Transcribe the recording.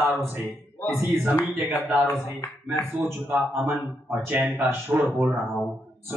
से, इसी जमीन के गद्दारों से मैं सो चुका अमन और चैन का शोर बोल रहा हूँ।